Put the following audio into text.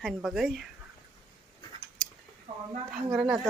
Haini bagwi thangrana.